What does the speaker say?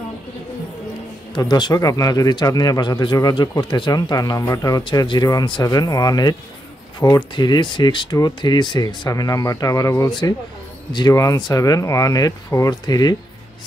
তো দর্শক, আপনারা যদি চাঁদনী আপার সাথে যোগাযোগ করতে চান, তার নাম্বারটা হচ্ছে 01718436236। আমি নাম্বারটা আবারও বলছি, 0171843।